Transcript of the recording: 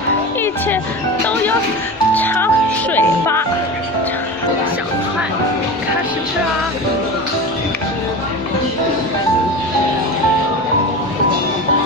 一切都要尝水吧。小菜开始吃啊！